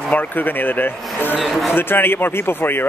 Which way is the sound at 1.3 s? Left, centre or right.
Centre.